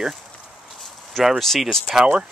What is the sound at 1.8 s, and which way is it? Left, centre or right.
Speech, centre.